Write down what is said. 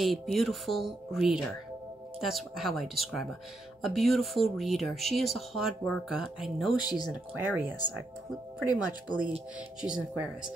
A beautiful reader. That's how I describe her. A beautiful reader. She is a hard worker. I know she's an Aquarius. I pretty much believe she's an Aquarius.